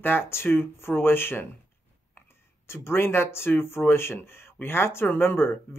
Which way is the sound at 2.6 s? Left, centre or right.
Left.